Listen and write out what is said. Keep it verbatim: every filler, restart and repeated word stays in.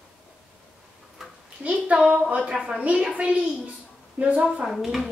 Listo, otra familia feliz. No son familia.